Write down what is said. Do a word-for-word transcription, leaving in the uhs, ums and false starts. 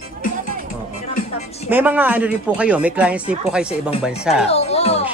Oo. May mga ano rin po kayo, may clients din po kayo sa ibang bansa. Ay, oo.